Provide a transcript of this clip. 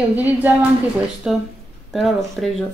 E utilizzavo anche questo, però l'ho preso.